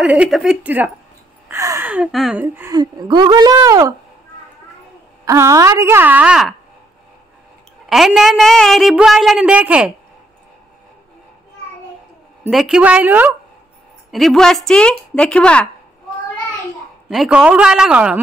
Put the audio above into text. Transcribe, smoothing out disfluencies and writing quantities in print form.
ତ ପିଟିର ଗୁଗୁଲୁ। ହଁ, ଟିକେ ଆ। ଏ ନେ ନେ, ରିବୁ ଆଇଲାଣି, ଦେଖେ। ଦେଖିବୁ, ଆଇଲୁ, ରିବୁ ଆସିଛି, ଦେଖିବୁ ଆ। ଏ କୋଉଠୁ ଆଇଲା କଣ?